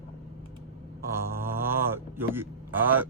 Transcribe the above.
아, 여기, 아.